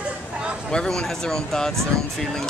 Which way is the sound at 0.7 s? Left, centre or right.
Centre.